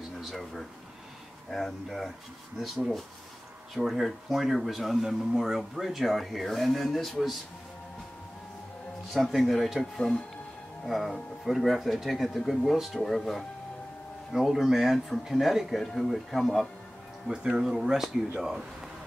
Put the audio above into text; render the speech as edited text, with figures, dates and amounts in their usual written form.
Is over. And this little short-haired pointer was on the Memorial Bridge out here. And then this was something that I took from a photograph that I'd taken at the Goodwill store of an older man from Connecticut who had come up with their little rescue dog.